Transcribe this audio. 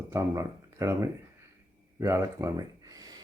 10ஆம் நாள், கிழமை வியாழக்கிழமை.